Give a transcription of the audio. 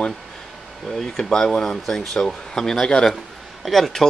One. You can buy one on things. So I mean, I got a total.